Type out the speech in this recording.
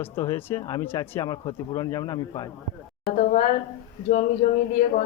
হয়েছে। আমি চাচ্ছি আমার ক্ষতিপূরণ যেমন আমি পাই। গতবার জমি নিয়ে।